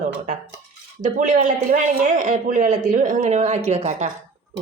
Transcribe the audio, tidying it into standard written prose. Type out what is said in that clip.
കേട്ടോ. ഇത് പുളിവെള്ളത്തിൽ വേണമെങ്കിൽ പുളിവെള്ളത്തിൽ അങ്ങനെ ആക്കി വെക്കാം കേട്ടോ.